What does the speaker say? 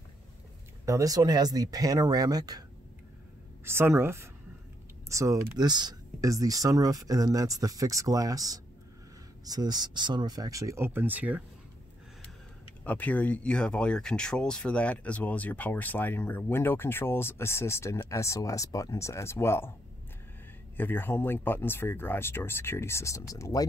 Now this one has the panoramic sunroof. So this is the sunroof, and then that's the fixed glass. So this sunroof actually opens here. Up here you have all your controls for that, as well as your power sliding rear window controls, assist and SOS buttons as well. You have your home link buttons for your garage door security systems and lighting.